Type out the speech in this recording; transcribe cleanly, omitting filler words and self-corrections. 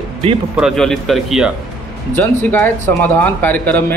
दीप प्रज्वलित कर किया। जन शिकायत समाधान कार्यक्रम में।